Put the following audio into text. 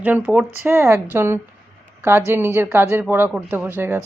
একজন পড়ছে, একজন কাজে নিজের কাজের পড়া করতে বসে গেছে।